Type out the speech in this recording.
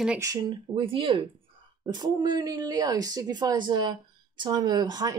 Connection with you. The full moon in Leo signifies a time of heightened